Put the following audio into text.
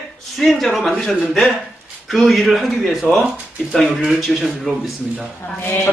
수행자로 만드셨는데 그 일을 하기 위해서 이 땅에 우리를 지으신 줄로 믿습니다. 아멘.